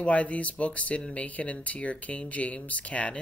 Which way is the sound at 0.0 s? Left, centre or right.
Left.